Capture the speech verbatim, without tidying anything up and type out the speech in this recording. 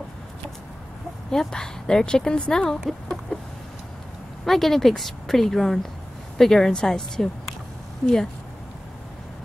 Yep, they're chickens now. My guinea pig's pretty grown. Bigger in size too. Yeah.